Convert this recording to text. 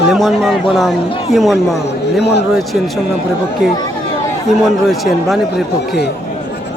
Lemon মাল বনাম ইমন মাল। লেমন রয়েছেন সংগ্রামপুরের পক্ষে, ইমন রয়েছেন বাণীপুরের পক্ষে।